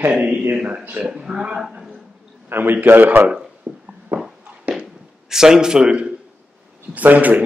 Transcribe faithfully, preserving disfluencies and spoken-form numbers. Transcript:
Penny in that check. And we go home. Same food, same drink.